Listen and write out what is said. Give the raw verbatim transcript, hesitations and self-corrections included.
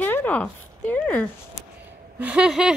Hat off. There.